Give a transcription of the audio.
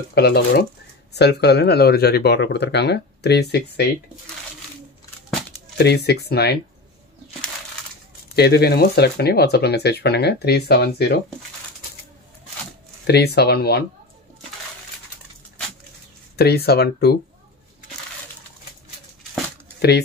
கலரில் வரும். செல்ஃப் கலரில் நல்ல ஒரு ஜரி பார்டர் கொடுத்துருக்காங்க. 368, 369. எது வேணுமோ செலக்ட் பண்ணி வாட்ஸ்அப்பில் மெசேஜ் பண்ணுங்கள். 370, 371, 372, 3.